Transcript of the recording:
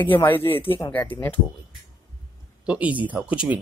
कि हमारी जो ये थी कंकैटिनेट हो गई। तो इजी था, कुछ भी नहीं।